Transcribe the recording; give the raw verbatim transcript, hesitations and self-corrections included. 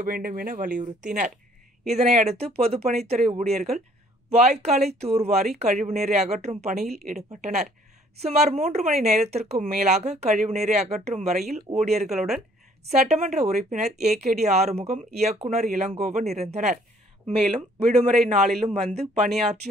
வேண்டும் என வலியுறுத்தினர். இதனையடுத்து பொதுப்பணித்துறை ஊழியர்கள் வாய்க்காலை தூர்வாரி கழிவுநீரை அகற்றும் பணியில் ஈடுபட்டனர். சுமார் மூன்று மணி நேரத்திற்கும் மேலாக கழிவுநீரை அகற்றும் வரையில் ஊழியர்களுடன் சட்டமன்ற உறுப்பினர் A K D Arumugam, இயக்குநர் இளங்கோவன் இருந்தனர். மேலும் விடுமுறை நாளிலும் வந்து பணியாற்றிய.